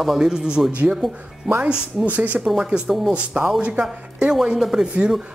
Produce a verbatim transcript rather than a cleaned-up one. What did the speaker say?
Cavaleiros do Zodíaco, mas não sei se é por uma questão nostálgica, eu ainda prefiro.